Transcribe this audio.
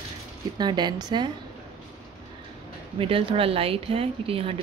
कितना डेंस है। मिडल थोड़ा लाइट है क्योंकि यहाँ।